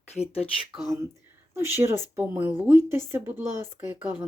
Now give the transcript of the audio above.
квіточкам. Ну, ще раз помилуйтеся, будь ласка, яка вона.